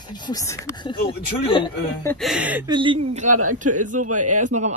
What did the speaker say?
Dein Fuß. Oh, Entschuldigung. Wir liegen gerade aktuell so, weil er ist noch am